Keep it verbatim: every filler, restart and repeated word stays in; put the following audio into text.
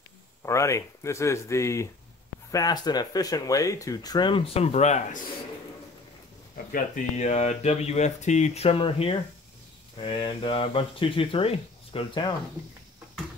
Alrighty, this is the fast and efficient way to trim some brass. I've got the uh, W F T trimmer here and uh, a bunch of two two three. Let's go to town.